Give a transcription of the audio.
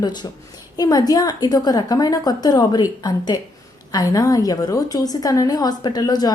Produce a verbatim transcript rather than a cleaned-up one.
ఉండొచ్చు. ఈ మధ్య ఇదొక రకమైన కొత్త రాబరీ అంతే. అయినా ఎవరో చూసి తనని హాస్పిటల్లో జాయిన్.